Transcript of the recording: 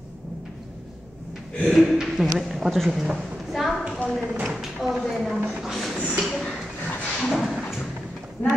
Venga, a ver, 4, 7, 2. Sum of the numbers.